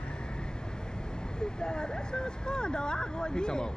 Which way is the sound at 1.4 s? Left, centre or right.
Left.